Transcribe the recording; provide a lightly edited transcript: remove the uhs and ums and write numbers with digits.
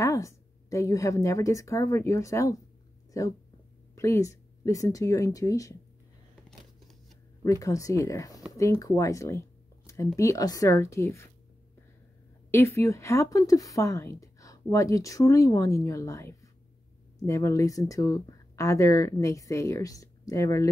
Path that you have never discovered yourself. So please listen to your intuition. Reconsider, think wisely, and be assertive. If you happen to find what you truly want in your life, never listen to other naysayers. Never